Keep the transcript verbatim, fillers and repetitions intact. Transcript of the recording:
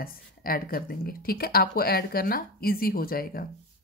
S add कर देंगे, ठीक है। आपको ऐड करना इजी हो जाएगा।